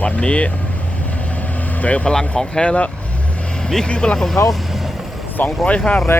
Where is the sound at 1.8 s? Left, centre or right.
Left.